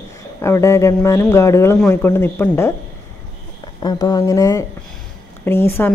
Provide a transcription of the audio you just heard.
അവിടെ ഗൺമാനും ഗാർഡുകളും നോക്കിക്കൊണ്ട് നിൽപ്പുണ്ട്. അപ്പോൾ അങ്ങനെ പിന്നെ ഈ സമയം.